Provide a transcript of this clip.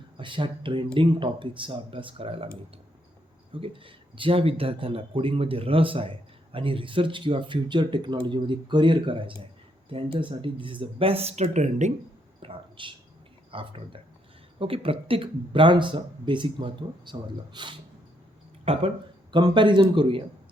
अशा ट्रेंडिंग टॉपिक्सचा अभ्यास करायला मिळतो. ओके, ज्या विद्यार्थ्यांना कोडिंगमध्ये रस आहे आणि रिसर्च किंवा फ्युचर टेक्नॉलॉजीमध्ये करिअर करायचं आहे, त्यांच्यासाठी this is the best trending branch. After that, okay, प्रत्येक ब्रांचचं बेसिक महत्त्व समजलं. आपण कम्पॅरिझन करूया.